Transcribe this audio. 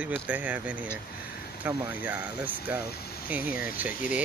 See what they have in here. Come on, y'all. Let's go in here and check it out.